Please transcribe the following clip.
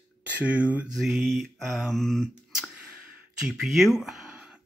to the GPU.